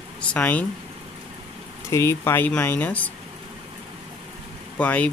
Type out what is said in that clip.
Sine 3 pi minus pi.